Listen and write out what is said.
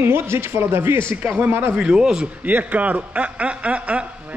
Um monte de gente que fala, Davi, esse carro é maravilhoso e é caro.